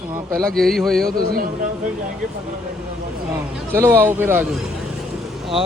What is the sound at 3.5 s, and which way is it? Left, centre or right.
A man's voice, centre.